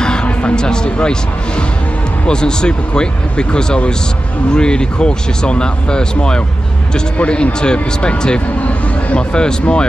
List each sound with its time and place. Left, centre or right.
0.0 s music: left
0.6 s speech: centre
2.2 s speech: left